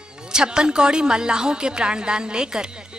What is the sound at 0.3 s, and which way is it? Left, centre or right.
Music, centre.